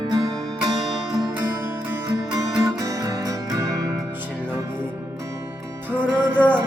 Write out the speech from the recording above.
실록이 푸르던.